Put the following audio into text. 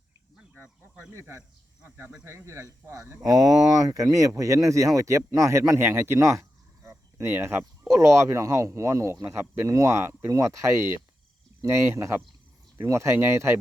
มันก็บ่ค่อยมีแต่นอกจากไปใช้จังซี่แหละพ่อยัง อ๋อกันมีเห็นจังซี่เฮาก็เจ็บเนาะเฮ็ดมันแห้งให้กินเนาะ ครับ นี่นะครับโอ้รอพี่น้องเฮาหัวโหนกนะครับ เป็นงัวไทยใหญ่นะครับ เป็นงัวไทยใหญ่ไทย